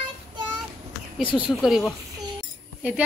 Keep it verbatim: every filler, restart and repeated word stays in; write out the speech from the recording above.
ই চুচু কৰিব। এতিয়া।